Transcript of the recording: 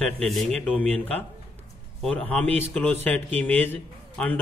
Set ले लेंगे domain का, और हम इस क्लोज सेट की इमेज।